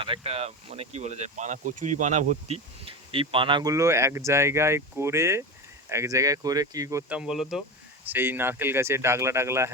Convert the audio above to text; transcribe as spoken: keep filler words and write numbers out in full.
একটা মানে কি বলা যায়, পানা, কচুরি পানা ভর্তি। এই পানাগুলো এক জায়গায় করে এক জায়গায় করে কী করতাম বলো তো, সেই নারকেল গাছের ডাগলা টাগলা।